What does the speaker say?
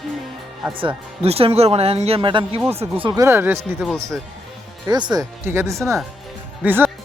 আচ্ছা, দুষ্টামি করবো না। এখন গিয়ে ম্যাডাম কি বলছে, গোসল করে রেস্ট নিতে বলছে, ঠিক আছে? ঠিক আছে, দিছে না? দিছে।